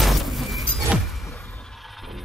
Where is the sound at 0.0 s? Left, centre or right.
Centre.